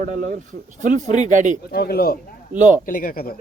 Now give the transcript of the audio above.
Full free ಗಾಡಿ. Okay, low. Low. Click ಹಾಕೋದು.